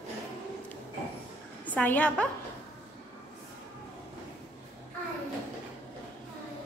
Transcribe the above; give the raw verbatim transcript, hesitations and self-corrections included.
Saya apa? I.